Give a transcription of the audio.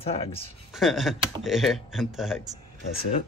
Tags. Hair and tags. That's it.